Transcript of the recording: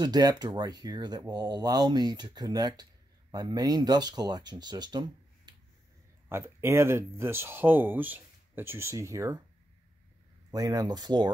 Adapter right here that will allow me to connect my main dust collection system. I've added this hose that you see here laying on the floor.